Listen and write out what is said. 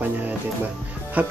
បញ្ហាទេបាទ។